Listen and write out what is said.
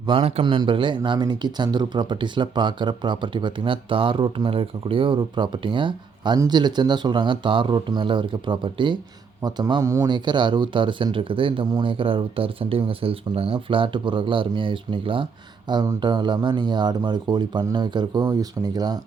வணக்கம் நண்பர்களே, நாம் இன்றைக்கி சந்துரு ப்ராப்பர்ட்டிஸில் பார்க்குற ப்ராப்பர்ட்டி பார்த்திங்கன்னா தார் ரோட்டு மேலே இருக்கக்கூடிய ஒரு ப்ராப்பர்ட்டிங்க. 5 லட்சம் தான் சொல்கிறாங்க. தார் ரோட்டு மேலே இருக்க ப்ராப்பர்ட்டி. மொத்தமாக 3 ஏக்கர் 66 சென்ட் இருக்குது. இந்த 3 ஏக்கர் 66 சென்ட் இவங்க சேல்ஸ் பண்ணுறாங்க. ஃப்ளாட்டு போடுறதுக்குலாம் அருமையாக யூஸ் பண்ணிக்கலாம். அது மட்டும் இல்லாமல் நீங்கள் ஆடு மாடு கோழி பண்ணை வைக்கிறதுக்கும் யூஸ் பண்ணிக்கலாம்.